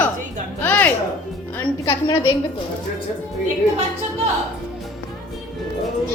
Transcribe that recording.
এই আন্টি কাকিমারা দেখবে তো। দেখতে পাচ্ছ তো?